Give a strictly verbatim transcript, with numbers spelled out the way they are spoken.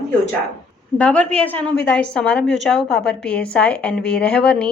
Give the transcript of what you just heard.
યોજાયો. ભાભર પીએસઆઈનો વિદાય સમારંભ યોજાયો. Bhabhar PSI NV રહેવરની.